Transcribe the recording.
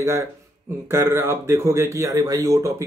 कर आप देखोगे कि अरे भाई वो टॉपिक।